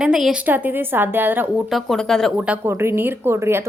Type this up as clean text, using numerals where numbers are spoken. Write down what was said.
ಎಷ್ಟು ಅತಿಥಿ ಸಾಧ್ಯ ಆದ್ರೆ ಊಟ ಕೊಡೋಕಾದ್ರೆ ಊಟ ಕೊಡ್ರಿ, ನೀರು ಕೊಡ್ರಿ. ಅಥವಾ.